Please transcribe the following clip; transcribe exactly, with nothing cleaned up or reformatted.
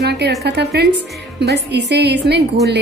बना के रखा था फ्रेंड्स, बस इसे इसमें घोल ले।